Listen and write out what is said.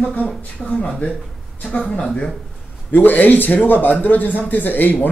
착각하면 안 돼. 착각하면 안 돼요. 요거 A0가 만들어진 상태에서 A1.